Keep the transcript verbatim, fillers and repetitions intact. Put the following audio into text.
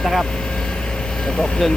นะครับ แล้วก็เครื่อง